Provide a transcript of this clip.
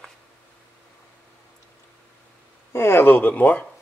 Yeah, a little bit more.